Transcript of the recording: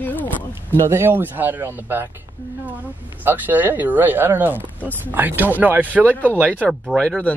No, they always had it on the back. No, I don't think so. Actually, yeah, you're right. I don't know. I don't know. I feel like the lights are brighter than